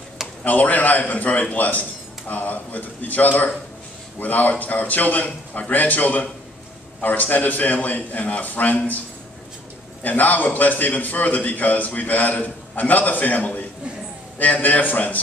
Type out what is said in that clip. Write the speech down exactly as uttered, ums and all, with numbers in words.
Now, Lorraine and I have been very blessed uh, with each other, with our, our children, our grandchildren, our extended family, and our friends. And now we're blessed even further because we've added another family and their friends.